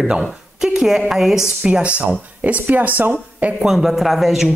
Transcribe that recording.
Perdão. O que é a expiação? Expiação é quando, através de um